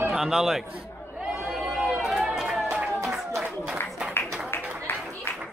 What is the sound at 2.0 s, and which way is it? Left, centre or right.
Run, centre.